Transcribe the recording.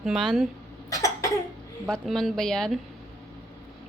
Batman? Batman ba yan?